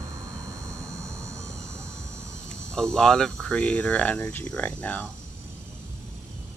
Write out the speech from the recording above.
A lot of creator energy right now.